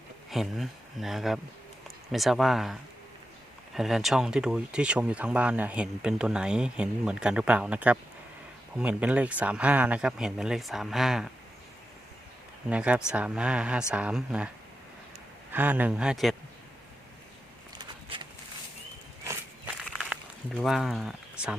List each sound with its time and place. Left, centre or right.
0.3 s speech: centre
3.8 s speech: centre
12.7 s speech: centre
15.5 s speech: centre
17.7 s a sound: centre
19.2 s walk: centre
20.1 s a sound: centre